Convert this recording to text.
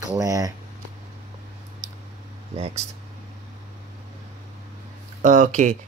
Glare. Next. Okay.